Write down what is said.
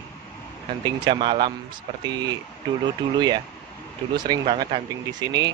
Hunting jam malam seperti dulu-dulu ya. Dulu sering banget hunting di sini.